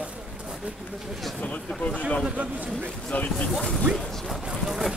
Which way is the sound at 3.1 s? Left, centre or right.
Left.